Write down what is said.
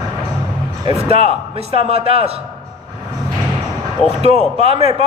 7, μη σταματάς. 8, πάμε, πάμε.